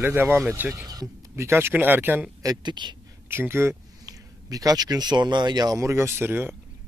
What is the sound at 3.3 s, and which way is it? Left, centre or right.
Speech, right.